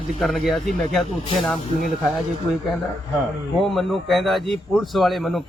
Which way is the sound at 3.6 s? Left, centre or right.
Centre.